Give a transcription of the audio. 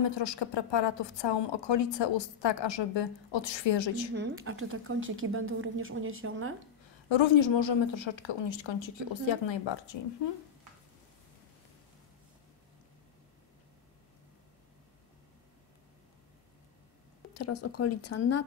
Troszkę preparatu w całą okolicę ust, tak ażeby odświeżyć. A czy te kąciki będą również uniesione? Również możemy troszeczkę unieść kąciki ust, jak najbardziej. Teraz okolica nad